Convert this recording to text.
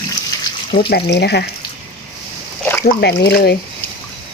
รุดแบบนี้นะคะ รุดแบบนี้เลย